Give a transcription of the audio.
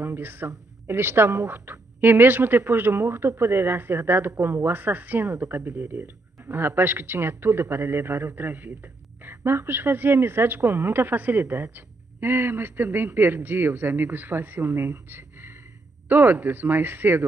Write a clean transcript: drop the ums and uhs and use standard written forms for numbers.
Ambição. Ele está morto. E mesmo depois de morto, poderá ser dado como o assassino do cabeleireiro. Um rapaz que tinha tudo para levar outra vida. Marcos fazia amizade com muita facilidade. É, mas também perdia os amigos facilmente. Todos, mais cedo.